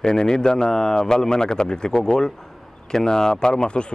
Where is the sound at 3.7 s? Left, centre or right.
Left.